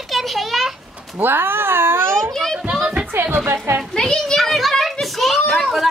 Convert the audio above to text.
In here. Wow! Put them on the table, Becca. Megan, you found the Right, well,